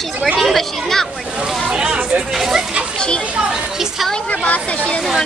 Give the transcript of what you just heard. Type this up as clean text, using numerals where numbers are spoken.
She's working, but she's not working. She's telling her boss that she doesn't want